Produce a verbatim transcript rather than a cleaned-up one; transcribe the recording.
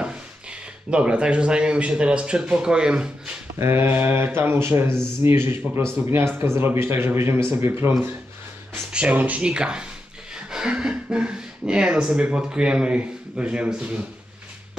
Dobra, także zajmiemy się teraz przedpokojem. Eee, tam muszę zniżyć po prostu gniazdko zrobić, także weźmiemy sobie prąd z przełącznika. Nie no, sobie podkujemy i weźmiemy sobie.